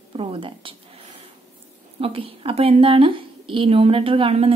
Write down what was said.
Prove that. Okay, അപ്പോൾ എന്താണ് ഈ ന്യൂമറേറ്റർ കാണുമ്പോൾ?